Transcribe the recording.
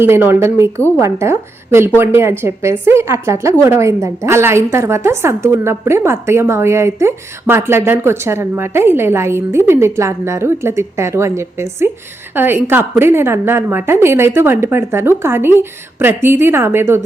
నేను వండను మీకు వంట, వెళ్ళిపోండి అని చెప్పేసి అట్లా అట్లా గొడవ అయిందంట. అలా అయిన తర్వాత సంతు ఉన్నప్పుడే మా అత్తయ్య మావయ్య అయితే మాట్లాడడానికి వచ్చారనమాట. ఇలా ఇలా అయింది, నిన్ను ఇట్లా అన్నారు, ఇట్లా తిట్టారు అని చెప్పేసి. ఇంకా అప్పుడే నేను అన్నా అనమాట, నేనైతే వండి పెడతాను కానీ ప్రతిదీ నా మీద.